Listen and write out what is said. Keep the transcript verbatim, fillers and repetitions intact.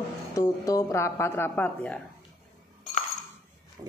Tutup rapat-rapat ya.